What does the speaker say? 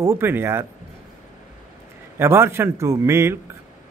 Open air, aversion to milk.